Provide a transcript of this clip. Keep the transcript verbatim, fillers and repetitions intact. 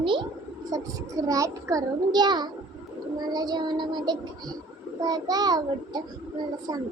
Subscribe करून घ्या. तुम्हाला जेवणामध्ये काय काय आवडतं मला सांगा.